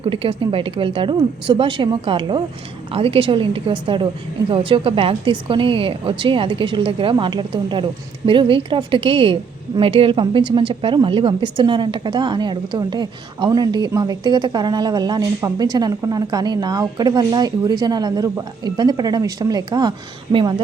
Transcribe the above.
గుడికి వస్తే బయటికి వెళ్తాడు. సుభాష్ ఏమో కార్లో ఆదికేశవులు ఇంటికి వస్తాడు. ఇంకా వచ్చి ఒక బ్యాగ్ తీసుకొని వచ్చి ఆదికేశవుల దగ్గర మాట్లాడుతూ ఉంటాడు. మీరు వీక్రాఫ్ట్కి మెటీరియల్ పంపించమని చెప్పారు, మళ్ళీ పంపిస్తున్నారంట కదా అని అడుగుతూ ఉంటే, అవునండి, మా వ్యక్తిగత కారణాల వల్ల నేను పంపించను అనుకున్నాను, కానీ నా ఒక్కడి వల్ల ఊరి జనాలందరూ ఇబ్బంది పడడం ఇష్టం లేక మేమందరం.